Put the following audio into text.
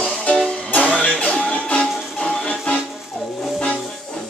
Money.